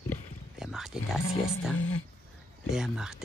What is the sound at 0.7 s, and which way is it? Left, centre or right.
Speech, centre.